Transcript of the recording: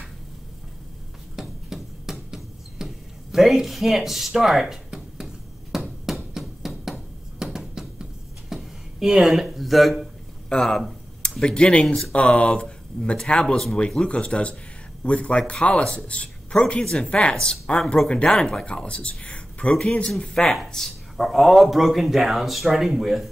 They can't start in the beginnings of metabolism the way glucose does with glycolysis. Proteins and fats aren't broken down in glycolysis. Proteins and fats are all broken down starting with